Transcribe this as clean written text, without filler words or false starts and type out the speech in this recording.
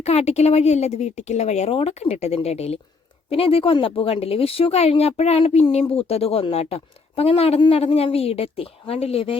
കാട്ടിക്കുള്ള വഴിയല്ല, ഇത് വീട്ടിക്കുള്ള വഴിയാണ്. റോഡൊക്കെ ഉണ്ട് ഇതിന്റെ ഇടയിൽ. പിന്നെ ഇത് കൊന്നപ്പൂ കണ്ടില്ലേ, വിഷു കഴിഞ്ഞപ്പോഴാണ് പിന്നെയും പൂത്തത് കൊന്നാട്ടോ. അപ്പം അങ്ങനെ നടന്ന് നടന്ന് ഞാൻ വീടെത്തി. കണ്ടില്ലേ,